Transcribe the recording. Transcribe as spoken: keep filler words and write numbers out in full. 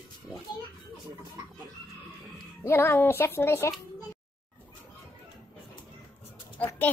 Yeah. Yun o, ang chef natin, chef. Okay.